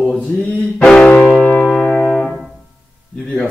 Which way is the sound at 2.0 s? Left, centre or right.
Centre.